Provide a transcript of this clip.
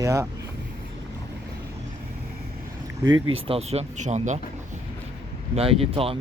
Ya büyük bir istasyon şu anda. Belki tahmin.